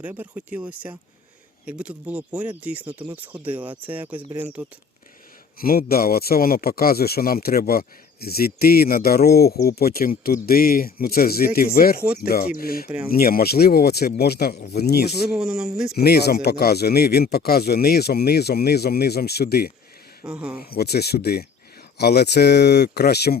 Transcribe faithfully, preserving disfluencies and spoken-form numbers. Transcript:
Ребер хотілося. Якби тут було поряд дійсно, то ми б сходили. А це якось, блін, тут. Ну да, оце воно показує, що нам треба зійти на дорогу, потім туди. Ну, це зійти вверх. Якийсь Обход Да. такий, блін, прям. Ні, можливо, оце можна вниз. Можливо, воно нам вниз Низом показує, показує. Ни- Він показує низом, низом, низом, низом сюди. Да? Ага. Оце сюди. Але це краще.